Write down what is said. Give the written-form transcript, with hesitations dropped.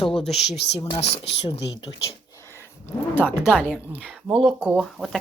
Солодощі всі у нас сюди йдуть. Так, далі молоко. Отаке.